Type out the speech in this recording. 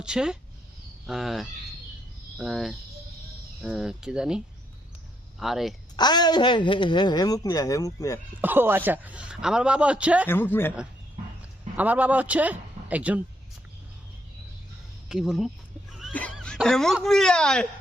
হচ্ছে কি জানি, আরে হেমুক মিয়া, হেমুক মিয়া। ও আচ্ছা, আমার বাবা হচ্ছে হেমুক মিয়া। আমার বাবা হচ্ছে একজন কি বলুন, হেমুক মিয়া।